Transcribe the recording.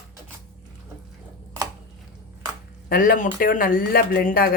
நல்லா முட்டையோடு நல்லா பிளெண்ட் ஆக.